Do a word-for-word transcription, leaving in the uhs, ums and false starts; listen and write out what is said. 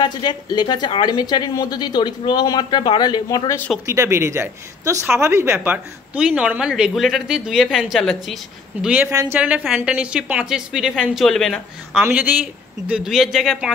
আছে দেখ, লেখা আছে আর্মেচারের মধ্যে দিয়ে তড়িৎ প্রবাহ মাত্রা বাড়ালে মোটরের শক্তিটা বেড়ে যায়। তো স্বাভাবিক ব্যাপার, তুই নর্মাল রেগুলেটর দিয়ে দুইয়ে ফ্যান চালাচ্ছিস, দুইয়ে ফ্যান চালালে ফ্যানটা নিশ্চয়ই পাঁচের স্পিডে ফ্যান চলবে না। আমি যদি দুইয়ের জায়গায় পাঁচ।